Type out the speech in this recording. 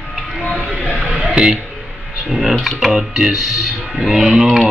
Okay, so let's add this. You know.